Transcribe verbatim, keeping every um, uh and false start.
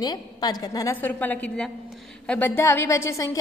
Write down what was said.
પાંચ ઘાત. નાના સ્વરૂપમાં લખી દીધા. હવે બધા અવિભાજ્ય સંખ્યા.